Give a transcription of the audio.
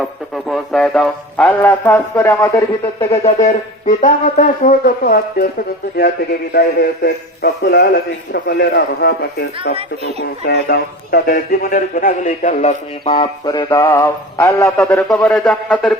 সবটুকু পৌঁছায় দাও। আল্লাহ, খাস করে আমাদের ভিতর থেকে যাদের পিতা মাতা সহ যত আত্মীয় স্বজন দুনিয়া থেকে বিদায় হয়েছে, রব্বুল আলামিন সকলের আরওয়াহ পাকে সবটুকু পৌঁছায় দাও। তাদের জীবনের গুনাহগুলিকে আল্লাহ তুমি মাফ করে দাও। আল্লাহ, তাদের কবরে জান্নাতের।